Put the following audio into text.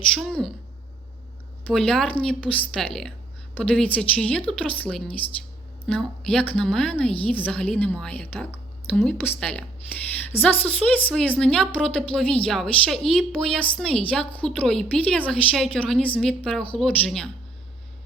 Чому? Полярні пустелі. Подивіться, чи є тут рослинність? Ну, як на мене, її взагалі немає, так? Тому і пустеля. Застосуй свої знання про теплові явища і поясни, як хутро і пір'я захищають організм від переохолодження.